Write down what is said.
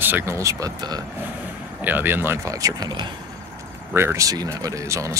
Signals, but yeah, the inline fives are kind of rare to see nowadays, honestly.